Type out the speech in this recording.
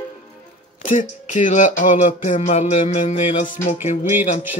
Tequila all up in my lemonade. I'm smoking weed, I'm